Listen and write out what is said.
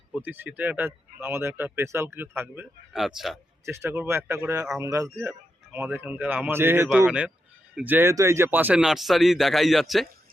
প্রতি সিটে একটা আমাদের একটা স্পেশাল কিছু থাকবে। আচ্ছা। চেষ্টা করবো একটা করে আম গাছ দেওয়ার, আমাদের এখানকার আমার নিজের বাগানের। যেহেতু এই যে পাশে নার্সারি দেখাই যাচ্ছে।